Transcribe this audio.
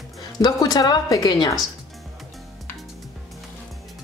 2 cucharadas pequeñas.